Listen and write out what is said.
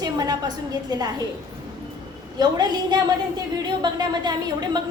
मनापासून घेतलेला आहे. एवढं लिहिण्यामध्ये आणि ते व्हिडिओ बघण्यामध्ये आम्ही एवढे मग्न.